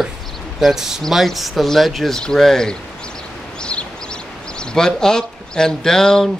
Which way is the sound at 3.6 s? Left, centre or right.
Centre.